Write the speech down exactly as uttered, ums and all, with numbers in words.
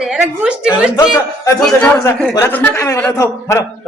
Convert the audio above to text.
এটা গোষ্ঠী গোষ্ঠী। ওরা তো কামে। ধরো।